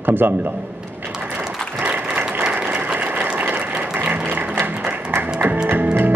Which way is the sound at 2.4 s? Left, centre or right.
Right.